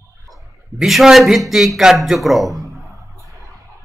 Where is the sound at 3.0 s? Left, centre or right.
Right.